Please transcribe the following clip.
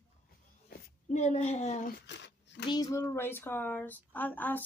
And then I have these little race cars. I